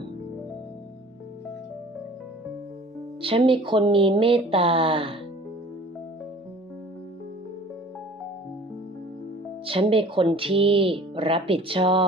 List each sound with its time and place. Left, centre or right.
3.2 s speech: right
9.7 s speech: right